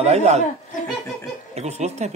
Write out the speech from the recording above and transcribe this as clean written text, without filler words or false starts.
Da idade. É gostoso tempo.